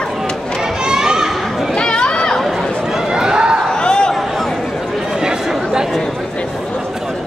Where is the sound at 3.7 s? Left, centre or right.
Centre.